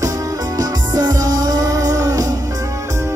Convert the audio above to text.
Sarap.